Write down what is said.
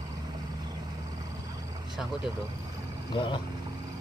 Sangkut ya, bro? Enggak lah.